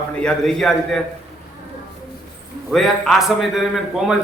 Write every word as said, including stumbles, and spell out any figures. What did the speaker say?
આપણે યાદ રહી ગયા આ રીતે. હવે આ સમય દરમિયાન કોમલ.